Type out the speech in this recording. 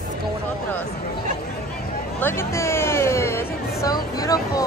Going on. Look at this. It's so beautiful.